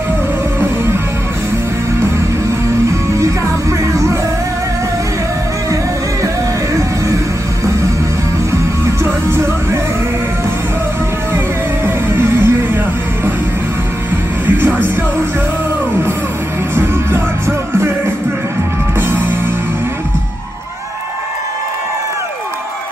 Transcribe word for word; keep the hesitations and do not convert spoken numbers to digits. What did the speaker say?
You got me right. You done to me. Yeah. You just don't know what you got to me.